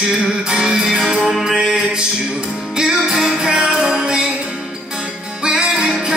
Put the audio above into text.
Do you want me to? You can count on me. When you